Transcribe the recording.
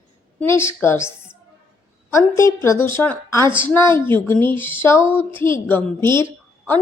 નિષ્કર્ષ. અંતે, પ્રદૂષણ આજના યુગની સૌથી ગંભીર.